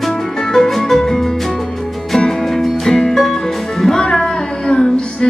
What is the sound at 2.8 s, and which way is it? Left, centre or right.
Music, centre.